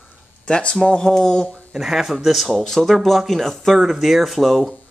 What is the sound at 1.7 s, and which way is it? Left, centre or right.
Speech, centre.